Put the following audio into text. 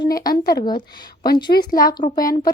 योजनेअंतर्गत 25 लाख रुपयांपर्यंत.